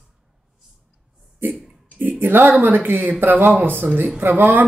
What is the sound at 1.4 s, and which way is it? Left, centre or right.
Speech, right.